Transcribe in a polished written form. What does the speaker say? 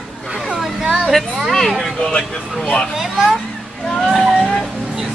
Oh, no. Let's see. We're gonna go like this for a walk.